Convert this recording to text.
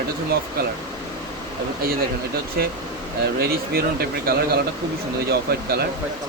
এটা হচ্ছে মফ কালার। এবং এই যে দেখেন, এটা হচ্ছে রেডিশ মেরুন টাইপের কালার, কালারটা খুবই সুন্দর। এই যে off white colour.